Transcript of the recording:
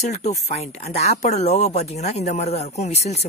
Whistle to find அந்த ஆப்போட logo பார்த்தீங்கன்னா இந்த மாதிரி தான் இருக்கும். விசில்.